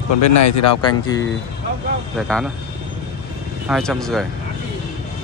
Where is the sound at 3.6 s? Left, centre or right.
Centre.